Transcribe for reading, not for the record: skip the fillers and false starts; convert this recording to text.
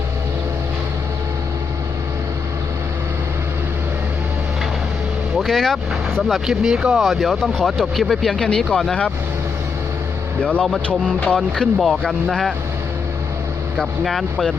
โอเคครับสำหรับคลิปนี้ก็เดี๋ยวต้องขอจบคลิปไว้เพียงแค่นี้ก่อนนะครับ เดี๋ยวเรามาชมตอนขึ้นบ่อกันนะฮะ กับงานเปิด